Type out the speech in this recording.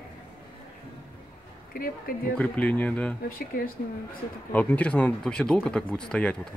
Крепко держит. Укрепление, да. Вообще, конечно, все такое. А вот интересно, оно вообще долго так будет стоять вот?